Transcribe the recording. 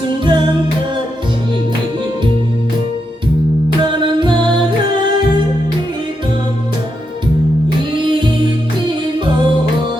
순간까지 나는 나를 믿었다. 잊지.